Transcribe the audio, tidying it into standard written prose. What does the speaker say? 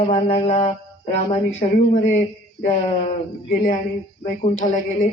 बाण लागला, रामाने शरयूमध्ये गेले आणि वैकुंठाला गेले.